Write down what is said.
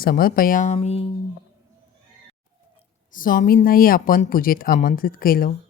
समर्पयामी. स्वामींनाही आपण पूजेत आमंत्रित केलं.